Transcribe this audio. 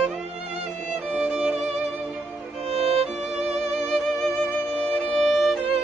(no speech)